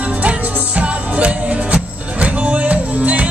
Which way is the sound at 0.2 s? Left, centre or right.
Right.